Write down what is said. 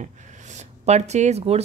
Purchase goods.